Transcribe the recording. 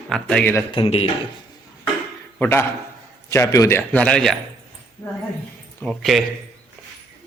आता गेला थंडी. उठा, चहा पिऊ द्या. झाला का चहा? ओके.